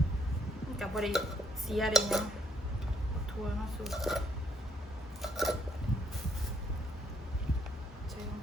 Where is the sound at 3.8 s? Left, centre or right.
Centre.